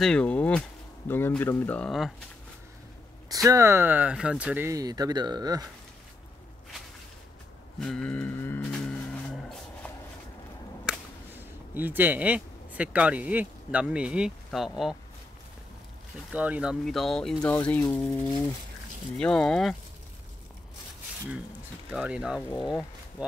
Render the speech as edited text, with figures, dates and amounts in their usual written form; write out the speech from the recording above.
안녕하세요, 농현비로입니다. 자, 간철이 답이다. 이제 색깔이 납니다. 색깔이 납니다. 인사하세요. 안녕. 색깔이 나고.